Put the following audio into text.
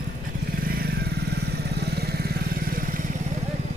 (no speech)